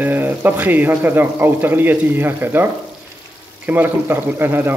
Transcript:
طبخه هكذا أو تغليته هكذا كما راكم تلاحظوا الآن. هذا.